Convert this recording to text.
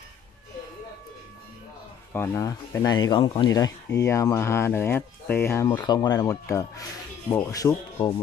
Còn bên này thì có một con gì đây? Yamaha NS P210, con này là một bộ súp gồm.